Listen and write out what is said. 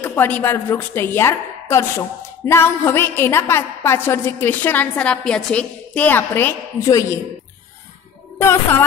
પરિવાર વૃક્ષ તૈયાર કરશો. નાવ હવે એના પાછળ જે ક્વેશ્ચન આન્સર આપ્યા છે તે આપણે જોઈએ. તો સવાલ.